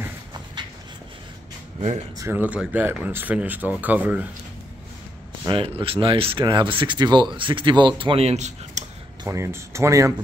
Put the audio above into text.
Right, it's gonna look like that when it's finished, all covered. All right, looks nice. It's gonna have a 60 volt, 20 amp.